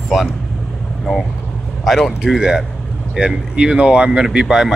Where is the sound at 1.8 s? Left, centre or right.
Centre.